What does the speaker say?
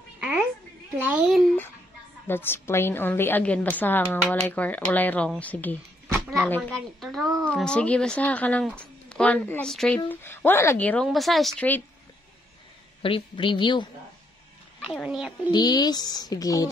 Airplane. That's plain only again. Basta nga walay wrong. Sige. Balik. Wala man ganito wrong. Sige, basta ka lang kuan straight. Wala lagi wrong. Basta straight. Review. Ayaw niya. This, sige.